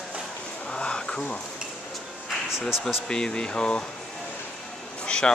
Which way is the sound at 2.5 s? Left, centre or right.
Centre.